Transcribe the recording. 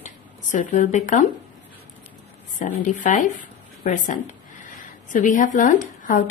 So it will become 75%. So we have learned how